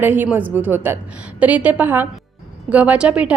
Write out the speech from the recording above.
हाडंही मजबूत होतात. तर इथे पहा, गव्हाच्या पिठा.